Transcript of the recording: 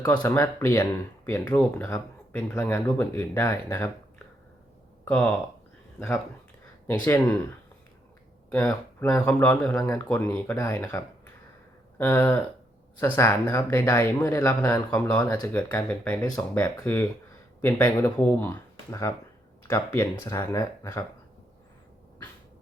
ก็สามารถเปลี่ยนรูปนะครับ เป็นพลังงานรูปอื่นๆได้นะครับ ก็นะครับ อย่างเช่น พลังงานความร้อนเป็นพลังงานกลนี้ก็ได้นะครับ สสารนะครับใด ๆ เมื่อได้รับพลังงานความร้อนอาจจะเกิดการเปลี่ยนแปลงได้ 2 แบบคือ เปลี่ยนแปลงอุณหภูมินะครับ กับเปลี่ยนสถานะนะครับ